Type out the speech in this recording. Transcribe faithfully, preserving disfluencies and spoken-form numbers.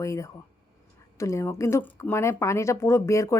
এই দেখো তুলে নেবো, কিন্তু মানে পানিটা পুরো বের করে।